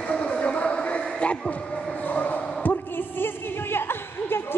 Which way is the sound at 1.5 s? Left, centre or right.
Left.